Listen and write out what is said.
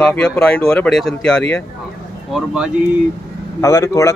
काफ़ी पुरानी डोर है, बढ़िया चलती आ रही है। और बाजी अगर थोड़ा।